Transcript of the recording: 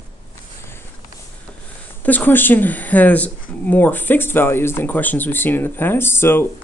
This question has more fixed values than questions we've seen in the past, so